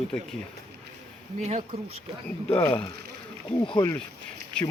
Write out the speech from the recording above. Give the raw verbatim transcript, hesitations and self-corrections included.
Такі. Мегакружка. Да. Кухоль. Чи.